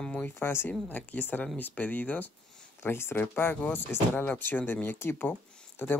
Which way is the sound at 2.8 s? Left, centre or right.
Left.